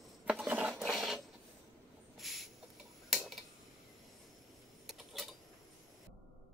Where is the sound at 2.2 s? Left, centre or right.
Centre.